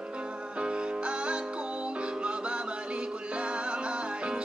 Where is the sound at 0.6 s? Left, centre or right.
Right.